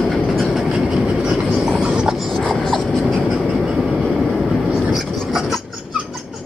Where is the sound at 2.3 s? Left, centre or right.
Centre.